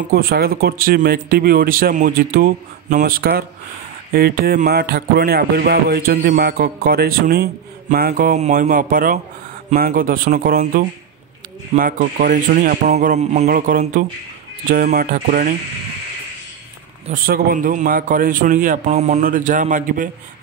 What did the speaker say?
ସ୍ୱାଗତ କରୁଛି make TV Odisha, ମୁଁ ଜିତୁ, ନମସ୍କାର। ଏଇଠି ମା ଠାକୁରାଣୀ ଆବିର୍ଭାବ ହୋଇଛନ୍ତି, ମା କରେଇଶୁଣି। ମାଙ୍କ ମହିମା ଅପାର। ମାଙ୍କ ଦର୍ଶନ କରନ୍ତୁ। ମା କରେଇଶୁଣି ଆପଣଙ୍କର ମଙ୍ଗଳ କରନ୍ତୁ। ଜୟ ମା ଠାକୁରାଣୀ। ଦର୍ଶକ ବନ୍ଧୁ, ମା କରେଇଶୁଣିକି ଆପଣଙ୍କ ମନରେ ଯାହା ମାଗିବେ।